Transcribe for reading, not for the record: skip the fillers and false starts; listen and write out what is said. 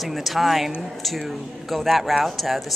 The time to go that route. The